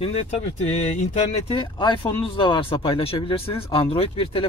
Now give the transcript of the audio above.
Şimdi tabii interneti iPhone'unuz da varsa paylaşabilirsiniz. Android bir telefon.